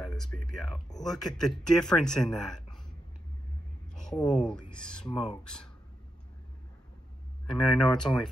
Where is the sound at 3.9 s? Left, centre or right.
Centre.